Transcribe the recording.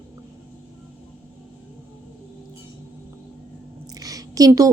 কিন্তু।